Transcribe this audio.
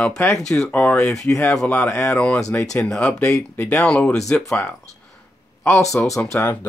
Packages are if you have a lot of add-ons and they tend to update, they download as zip files. Also, sometimes